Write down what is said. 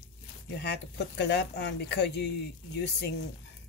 You have to put glove on because you're using.